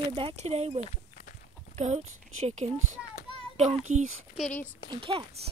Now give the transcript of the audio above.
We're back today with goats, chickens, donkeys, kitties, and cats.